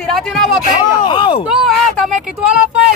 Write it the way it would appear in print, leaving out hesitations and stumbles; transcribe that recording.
Tiraste una botella. Tú esta me quitó a la fe.